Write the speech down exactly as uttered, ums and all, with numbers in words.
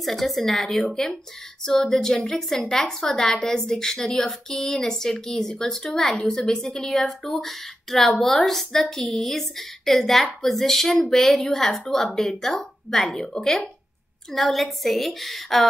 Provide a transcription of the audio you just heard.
Such a scenario. Okay, so the generic syntax for that is dictionary of key nested key is equals to value. So basically you have to traverse the keys till that position where you have to update the value. Okay, now let's say uh,